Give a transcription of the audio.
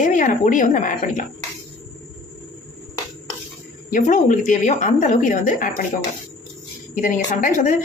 தேவையான பொடியை வந்து நம்ம ஆட் பண்ணிக்கலாம். எவ்வளோ உங்களுக்கு தேவையோ அந்த அளவுக்கு இதை வந்து ஆட் பண்ணிக்கோங்க. இதை நீங்கள் சம்டைம்ஸ் வந்து